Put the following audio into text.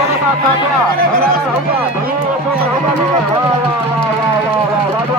वा वा वा वा वा.